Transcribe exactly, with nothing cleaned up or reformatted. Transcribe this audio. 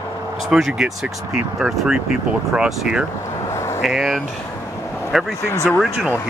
I suppose you get six people or three people across here, and everything's original here.